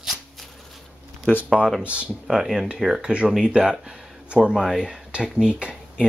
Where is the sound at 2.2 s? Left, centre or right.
Centre.